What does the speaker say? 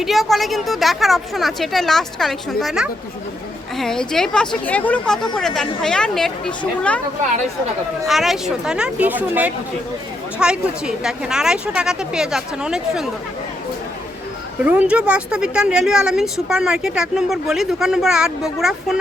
Video কলে কিন্তু দেখার অপশন আছে। এটাই লাস্ট কালেকশন, তাই না? হ্যাঁ, এই যে এই পাশে এগুলো কত করে দেন ভাইয়া নেট টিস্যুগুলো? 250 টাকা পিস। 250, তাই না? টিস্যু নেট 6 কুচি, দেখেন 250 টাকাতে পেয়ে যাচ্ছেন, অনেক সুন্দর। রঞ্জু বস্ত্রবিতান, রেলওয়ে আলামিন সুপার মার্কেট, 1 নম্বর গলি, দোকান নম্বর 8, বগুড়া। ফোন।